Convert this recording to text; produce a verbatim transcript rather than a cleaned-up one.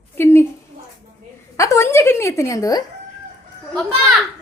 ಕಿನ್ನಿ ಅದು ಒಂಜೆ ಕಿನ್ನಿ ಇತ್ತೀನಿ ಅಂದು.